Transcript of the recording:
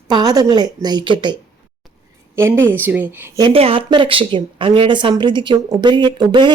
പാദങ്ങളെ നയിക്കട്ടെ. എന്റെ യേശുവേ, എന്റെ ആത്മരക്ഷയ്ക്കും അങ്ങയുടെ സമൃദ്ധിക്കും.